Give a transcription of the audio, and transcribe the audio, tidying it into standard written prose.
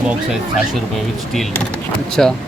Box आहेत 600 रुपये with steel. अच्छा.